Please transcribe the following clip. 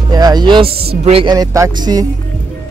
Yeah, just break any taxi.